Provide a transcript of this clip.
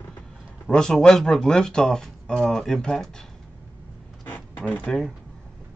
Russell Westbrook liftoff impact. Right there.